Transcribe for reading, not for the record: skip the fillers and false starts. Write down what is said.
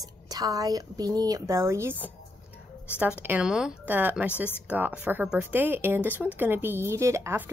Ty Beanie Belliez stuffed animal that my sis got for her birthday, and this one's gonna be yeeted after.